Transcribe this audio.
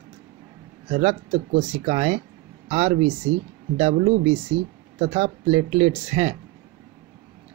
रक्त कोशिकाएं RBC, WBC तथा प्लेटलेट्स हैं।